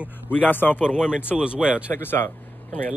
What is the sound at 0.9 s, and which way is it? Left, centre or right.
Speech, centre.